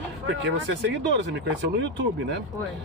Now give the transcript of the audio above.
Porque você é seguidora, você me conheceu no YouTube, né? Foi.